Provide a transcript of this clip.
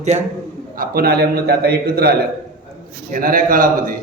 त्या आपण आल्यामुळे त्या आता एकत्र आल्या. येणाऱ्या काळामध्ये.